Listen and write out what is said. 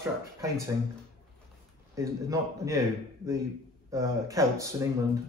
Abstract painting is not new. The Celts in England.